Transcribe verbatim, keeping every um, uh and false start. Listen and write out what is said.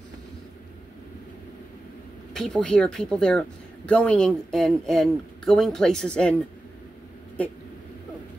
People here, people there, going and, and, and going places, and it,